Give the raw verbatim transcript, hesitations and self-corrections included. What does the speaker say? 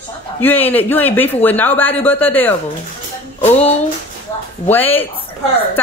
You ain't you ain't beefing with nobody but the devil. Ooh, what? Her.